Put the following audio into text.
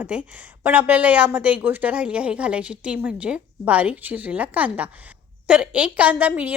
पण आपल्याला यामध्ये एक गोष्ट राहिली आहे घालायची, ती म्हणजे बारीक चिरलेला कांदा. तर एक कांदा मीडियम.